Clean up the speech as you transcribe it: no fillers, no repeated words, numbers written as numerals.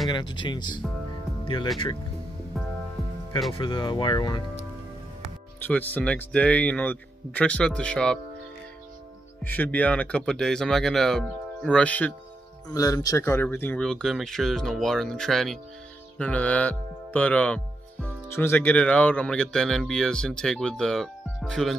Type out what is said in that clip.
I'm gonna have to change the electric pedal for the wire one. So it's the next day, you know, the truck's still at the shop. Should be out in a couple of days. I'm not gonna rush it. Let him check out everything real good, make sure there's no water in the tranny, none of that. But as soon as I get it out, I'm gonna get the NNBS intake with the fuel